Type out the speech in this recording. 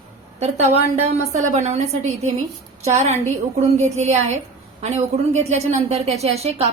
तर तवा अंडा मसाला बनवण्यासाठी इथे मी 4 अंडी उकडून घेतलेली आहेत आणि उकडून घेतल्याच्या नंतर त्याचे असे काप.